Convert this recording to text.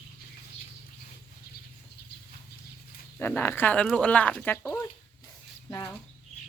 ก็น่าขาดลุลาดจักโอ้ย หนาว